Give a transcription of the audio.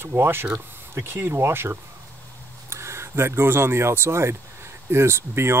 Washer, the keyed washer that goes on the outside, is beyond.